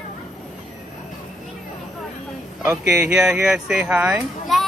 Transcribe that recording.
Okay, here, say hi.